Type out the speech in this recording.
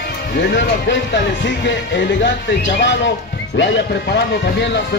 De nueva cuenta le sigue Elegante Chavalo. Se vaya preparando también las.